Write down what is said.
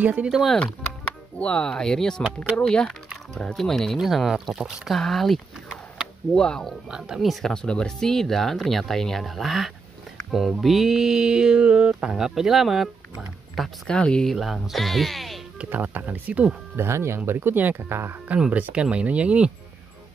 Lihat ini teman. Wah, airnya semakin keruh ya. Berarti mainan ini sangat kotor sekali. Wow, mantap nih, sekarang sudah bersih dan ternyata ini adalah mobil tangga penyelamat. Mantap sekali. Langsung lagi kita letakkan di situ. Dan yang berikutnya kakak akan membersihkan mainan yang ini.